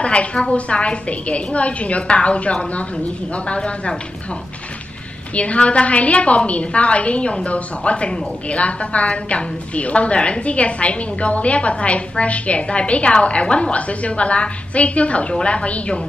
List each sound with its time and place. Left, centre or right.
0.0 s a woman's voice: left
5.3 s a woman's voice: left